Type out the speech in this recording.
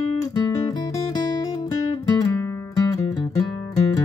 (no speech)